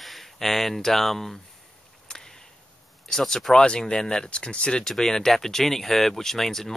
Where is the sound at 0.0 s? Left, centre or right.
Centre.